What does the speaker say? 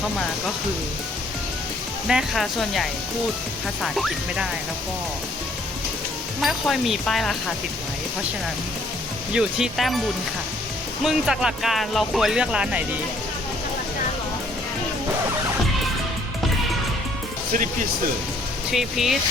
เข้ามาก็คือ แม่ค้าส่วนใหญ่พูดภาษาอังกฤษไม่ได้ แล้วก็ ไม่ค่อยมีป้ายราคาติดไว้ เพราะฉะนั้นอยู่ที่แต้มบุญค่ะ มึงจากหลักการเราควรเลือกร้านไหนดี Three piece. Three piece.